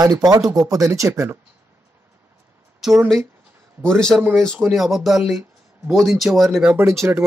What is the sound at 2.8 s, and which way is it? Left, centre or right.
Speech, centre.